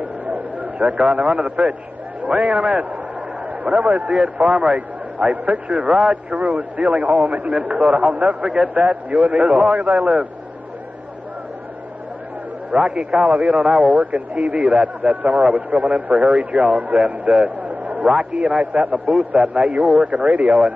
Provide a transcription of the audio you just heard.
Check on the run of the pitch. Swing and a miss. Whenever I see Ed Farmer, I picture Rod Carew stealing home in Minnesota. I'll never forget that. You and me as long as I live. Rocky Colavito and I were working TV that summer. I was filling in for Harry Jones, and Rocky and I sat in the booth that night. You were working radio, and